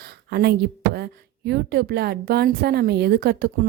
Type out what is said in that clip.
ஆனால் இப்போ யூடியூப்பில் அட்வான்ஸாக நம்ம எது கற்றுக்கணும்.